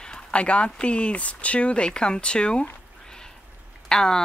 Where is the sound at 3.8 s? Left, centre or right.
Centre.